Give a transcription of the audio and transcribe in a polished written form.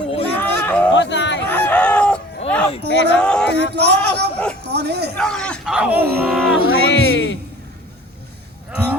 โคตรไล โกเลมกรีดร้องนะครับ ตอนนี้ โอ้ย ทิ้ง